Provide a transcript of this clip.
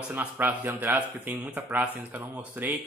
Nas praças de Andradas, porque tem muita praça ainda que eu não mostrei.